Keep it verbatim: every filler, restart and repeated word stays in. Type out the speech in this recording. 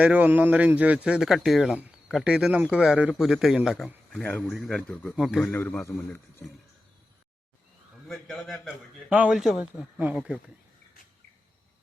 ഒരു ഒന്നൊന്നര ഇഞ്ച് വെച്ച് ഇത് കട്ട് ചെയ്യണം. കട്ട് ചെയ്ത് നമുക്ക് വേറെ ഒരു പുതിയ തൈ ഉണ്ടാക്കാം. അല്ലെ, അതും കൂടി കാണിച്ചു കൊടുക്കും. മുന്നേ ഒരു മാസം മുന്നേ എടുത്ത് ചെയ്യും. ആ, വലിച്ചോ വലിച്ചോ. ആ, ഓക്കെ ഓക്കെ.